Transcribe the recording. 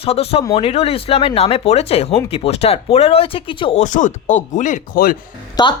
সদস্য মনিরুল ইসলামের নামে পড়েছে হুমকি পোস্টার, পড়ে রয়েছে কিছু ওষুধ ও গুলির খোল। তার।